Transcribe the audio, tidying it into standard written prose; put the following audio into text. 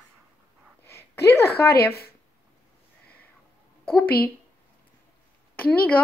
Крис Захариев купи книга.